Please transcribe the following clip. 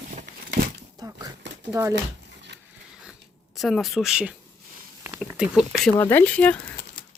Так, далі. Це на суші типу Філадельфія.